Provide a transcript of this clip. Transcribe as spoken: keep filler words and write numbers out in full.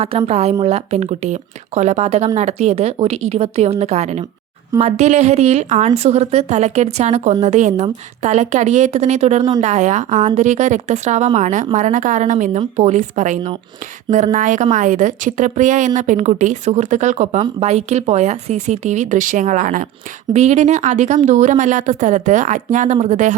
മാത്രം പ്രായമുള്ള പെൺകുട്ടി. കൊലപാതകം നടത്തിയത് ഒരു ഇരുപത്തിയൊന്നുകാരനും. മദ്യലഹരിയിൽ ആൺസുഹൃത്ത് തലക്കടിച്ചാണ് കൊന്നത് എന്നും തലയ്ക്കടിയേറ്റതിനെ തുടർന്നുണ്ടായ ആന്തരിക രക്തസ്രാവമാണ് മരണകാരണമെന്നും പോലീസ് പറയുന്നു. നിർണായകമായത് ചിത്രപ്രിയ എന്ന പെൺകുട്ടി സുഹൃത്തുക്കൾക്കൊപ്പം ബൈക്കിൽ പോയ C C T V ദൃശ്യങ്ങളാണ്. വീടിന് അധികം ദൂരമല്ലാത്ത സ്ഥലത്ത് അജ്ഞാത മൃതദേഹം.